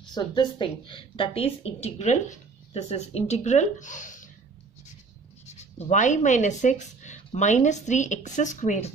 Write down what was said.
So this thing, that is integral, this is integral y minus x minus 3x square.